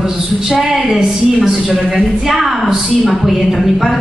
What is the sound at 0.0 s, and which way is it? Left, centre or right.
Speech, centre.